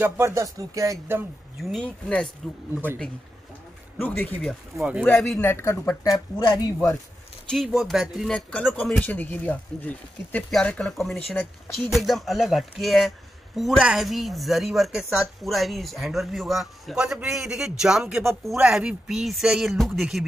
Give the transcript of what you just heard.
जबरदस्त लुक है, एकदम यूनिकनेस दुपट्टे की। लुक देखिए भैया, पूरा हैवी नेट का दुपट्टा है, पूरा हैवी वर्क, चीज बहुत बेहतरीन है। कलर कॉम्बिनेशन देखिए भैया जी, कितने प्यारे कलर कॉम्बिनेशन है, चीज एकदम अलग हटके है, पूरा हैवी जरी वर्क के साथ, पूरा हैवी हैंडवर्क भी होगा। कॉन्सेप्ट ये देखिए, जाम के ऊपर पूरा हैवी पीस है, ये लुक देखिए।